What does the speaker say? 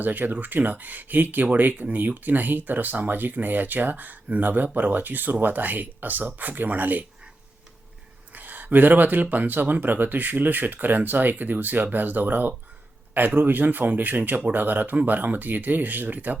समाजाच्या दृष्टीनं ही केवळ एक नियुक्ती नाही, तर सामाजिक न्यायाच्या नव्या पर्वाची सुरुवात आहे, असं फुके म्हणाले. विदर्भातील 55 प्रगतिशील शेतकऱ्यांचा एकदिवसीय अभ्यास दौरा ॲग्रोव्हिजन फाउंडेशनच्या पुढाकारातून बारामती येथे यशस्वीरित्या.